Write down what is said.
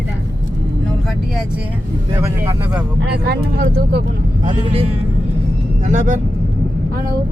நூல் கட்டியாச்சு. கொஞ்சம் கண்ணை பாரு. ஆனா கண்ணு ஒரு தூக்க போகணும். அதுக்குட்டி என்ன பேர்? ஆனா.